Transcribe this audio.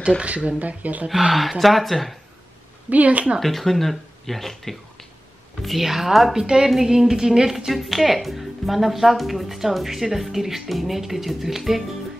Чадах шиг байна да. Ялаад. За. Би ялна. Дөлгөөнөөр ялтыг үг. За, бид хоёр нэг ингэж инээлдэж үзлээ. Манай vlog үзэж байгаа үзэгчид бас гэр гэртээ инээлдэж үзвэл те.